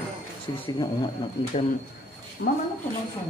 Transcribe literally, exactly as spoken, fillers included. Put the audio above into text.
Sige, sige nga, nga. Hindi ka naman. Ma'am, ano to, ma'am?